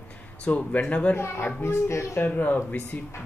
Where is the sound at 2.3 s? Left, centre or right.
Left.